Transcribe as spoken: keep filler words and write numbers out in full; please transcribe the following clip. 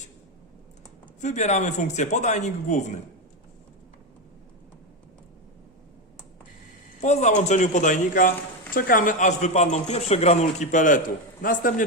Wybieramy funkcję podajnik główny. Po załączeniu podajnika czekamy, aż wypadną pierwsze granulki peletu. Następnie